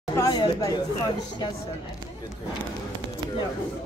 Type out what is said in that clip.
Inspired by French castle. Yeah.